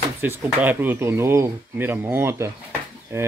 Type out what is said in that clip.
Vocês comprar reprodutor novo, primeira monta.